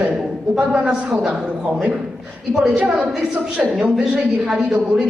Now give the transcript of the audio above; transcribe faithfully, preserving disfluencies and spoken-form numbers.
Upadła na schodach ruchomych i poleciała na tych, co przed nią, wyżej jechali do góry.